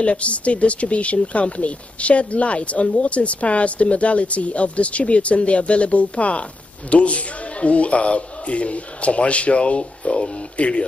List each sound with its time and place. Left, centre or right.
0.0 s speech: left